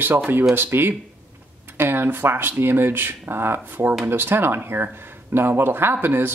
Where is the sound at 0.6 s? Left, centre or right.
Right.